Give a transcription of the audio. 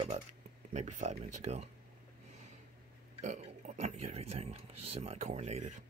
About maybe 5 minutes ago. Oh, let me get everything semi-coronated.